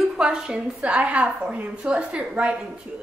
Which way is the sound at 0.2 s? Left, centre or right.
Centre.